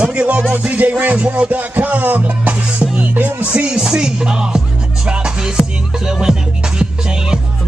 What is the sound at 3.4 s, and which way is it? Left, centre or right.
Music, right.